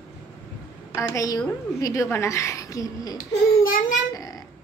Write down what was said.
आ गई हूँ वीडियो बनाने के लिए।